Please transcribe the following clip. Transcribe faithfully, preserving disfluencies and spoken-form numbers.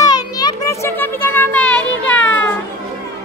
Vieni, abbraccia Capitano America!